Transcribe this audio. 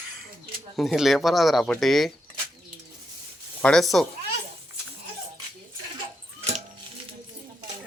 నీ లేపరాదురా పట్టి, పడేస్తావు.